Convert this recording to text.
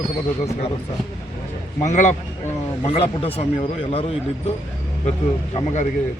ಸದಸ್ಯರಾದಂಥ ಮಂಗಳ ಪುಟ್ಟಸ್ವಾಮಿಯವರು ಎಲ್ಲರೂ ಇಲ್ಲಿದ್ದು ಇವತ್ತು ಕಾಮಗಾರಿಗೆ.